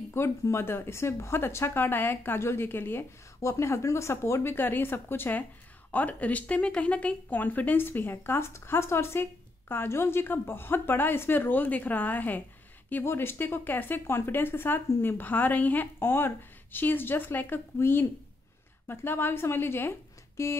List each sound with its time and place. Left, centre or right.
0.1 s speech: left
3.3 s speech: left